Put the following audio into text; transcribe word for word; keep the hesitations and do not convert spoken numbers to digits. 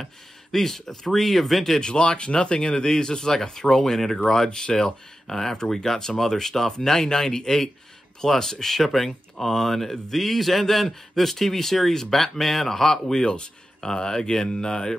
These three vintage locks, nothing into these. This was like a throw-in at a garage sale uh, after we got some other stuff. nine ninety-eight plus shipping on these. And then this T V series, Batman Hot Wheels. Uh, again, uh,